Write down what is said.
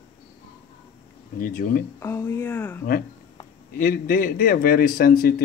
You zoom it. Oh yeah. Right? They are very sensitive.